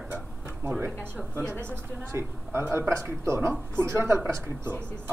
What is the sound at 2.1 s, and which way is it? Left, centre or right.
Speech, right.